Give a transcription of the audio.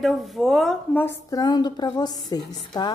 Eu vou mostrando pra vocês, tá?